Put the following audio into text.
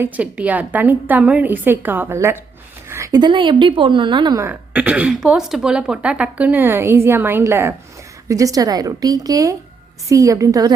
செட்டியார் தனித்தமிழ் இசைக்காவலர். இதெல்லாம் எப்படி போடணுன்னா நம்ம போஸ்ட் போல் போட்டால் டக்குன்னு ஈஸியாக மைண்டில் ரிஜிஸ்டர் ஆயிரும். TKC அப்படின்றவர்.